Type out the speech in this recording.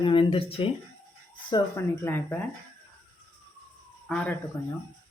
வெந்துருச்சு. சர்வ் பண்ணிக்கலாம். இப்போ ஆறட்டும் கொஞ்சம்.